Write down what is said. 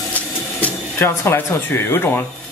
这样蹭来蹭去，有一种。